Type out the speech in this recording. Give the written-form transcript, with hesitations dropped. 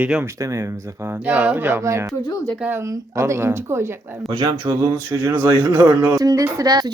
Geliyormuş değil mi evimize falan? Ya hocam ya. Çocuğu olacak ha onun. Adı Vallahi. İnci koyacaklar. Hocam çoluğunuz çocuğunuz hayırlı uğurlu olsun. Şimdi sıra.